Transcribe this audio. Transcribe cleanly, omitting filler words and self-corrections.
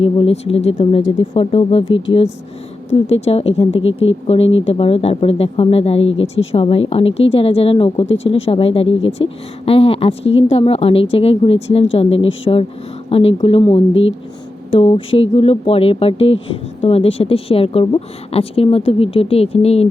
বলেছিল যে তোমরা যদি ফটো বা ভিডিওস তুলতে চাও এখান থেকে ক্লিপ করে নিতে পারো। তারপরে দেখো আমরা দাঁড়িয়ে গেছি সবাই, অনেকেই যারা যারা নৌকোতে ছিল সবাই দাঁড়িয়ে গেছি। আর হ্যাঁ, আজকে কিন্তু আমরা অনেক জায়গায় ঘুরেছিলাম, চন্দনেশ্বর, অনেকগুলো মন্দির, তো সেইগুলো পরের পার্টে তোমাদের সাথে শেয়ার করব। আজকের মতো ভিডিওটি এখানেই।